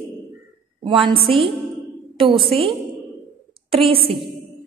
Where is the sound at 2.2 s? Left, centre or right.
Right.